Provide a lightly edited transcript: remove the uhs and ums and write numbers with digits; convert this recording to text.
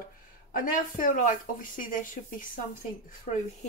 I now feel like obviously there should be something through here.